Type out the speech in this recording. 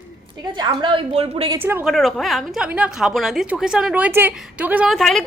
ঠিক আছে, আমরা ওই বোলপুরে গেছিলাম, ওখানে ওরকম। হ্যাঁ, আমি না খাবো না, দিয়ে চোখের সামনে রয়েছে, চোখের সামনে থাকলে।